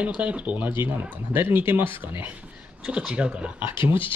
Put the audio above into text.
のタイプと同じなのかな。だいたい似てますかね。ちょっと違うかな。あ、気持ち。